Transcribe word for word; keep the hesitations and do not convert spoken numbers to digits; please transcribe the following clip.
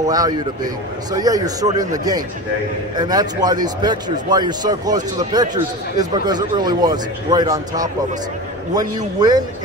Allow you to be. So yeah, you're sort of in the game. And that's why these pictures, why you're so close to the pictures, is because it really was right on top of us. When you win